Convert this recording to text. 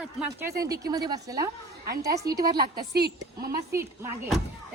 मागच्या वेळेस डिक्कीमध्ये बसलेला आणि त्या सीटवर लागतं, seat mamma seat मागे.